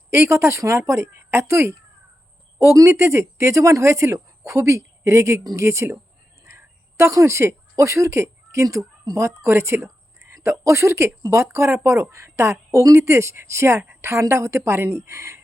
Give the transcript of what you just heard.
এই কথা শোনার পরে এতই অগ্নিতেজে তেজবান হয়েছিল, খুবই রেগে গিয়েছিল। তখন সে অসুরকে কিন্তু বধ করেছিল। তো অসুরকে বধ করার পরও তার অগ্নিতেজ সে আর ঠান্ডা হতে পারেনি।